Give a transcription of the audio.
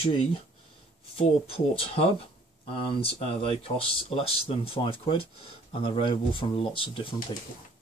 4-port hub, and they cost less than £5, and they're available from lots of different people.